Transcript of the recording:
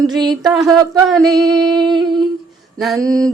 நன்றி தகப்பனே, நன்றி.